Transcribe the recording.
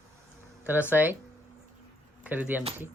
तर असं आहे खरेदी आमची.